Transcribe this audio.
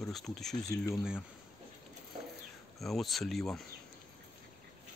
Растут еще зеленые. А вот слива.